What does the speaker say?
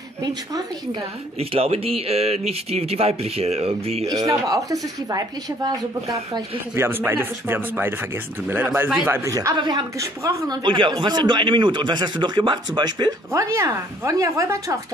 Wen sprach ich denn da? Ich glaube, die, nicht die weibliche irgendwie. Ich glaube auch, dass es die weibliche war. So begabt war ich nicht, dass ich Wir haben es beide vergessen, tut mir leid, aber es ist die weibliche. Aber wir haben gesprochen und wir haben Und ja, und was, nur eine Minute. Und was hast du noch gemacht zum Beispiel? Ronja Räubertochter.